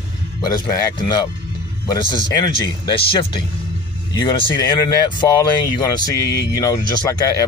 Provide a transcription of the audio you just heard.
But it's been acting up. But it's this energy that's shifting. You're going to see the internet falling. You're going to see, you know, just like I